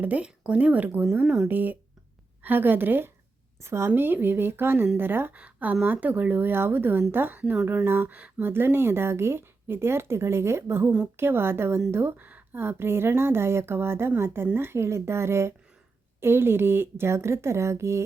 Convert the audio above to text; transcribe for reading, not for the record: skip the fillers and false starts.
ಮಾಡದೆ ಕೊನೆವರೆಗೂ ನೋಡಿ. ಹಾಗಾದರೆ ಸ್ವಾಮಿ ವಿವೇಕಾನಂದರ ಆ ಮಾತುಗಳು ಯಾವುದು ಅಂತ ನೋಡೋಣ. ಮೊದಲನೆಯದಾಗಿ ವಿದ್ಯಾರ್ಥಿಗಳಿಗೆ ಬಹು ಮುಖ್ಯವಾದ ಒಂದು ಪ್ರೇರಣಾದಾಯಕವಾದ ಮಾತನ್ನು ಹೇಳಿದ್ದಾರೆ. ಏಳಿರಿ, ಜಾಗೃತರಾಗಿ.